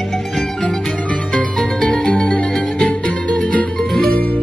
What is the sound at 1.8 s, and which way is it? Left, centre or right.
Music, left.